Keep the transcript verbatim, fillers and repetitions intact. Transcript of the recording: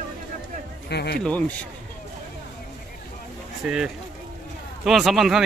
কি ল'ব মিছে সে তোমার সামান খান।